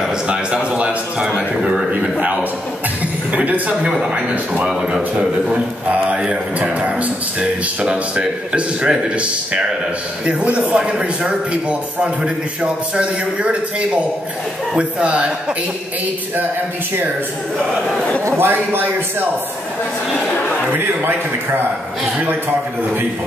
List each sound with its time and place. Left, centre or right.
0.3 s speech: right
3.3 s speech: right
5.1 s speech: right
18.4 s a man's voice: right
20.7 s a man's voice: right